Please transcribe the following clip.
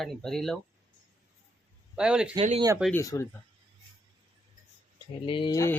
ભરી લઉં ભાઈ. ઓલી ઠેલી અહીંયા પડી સુલભા ઠેલી.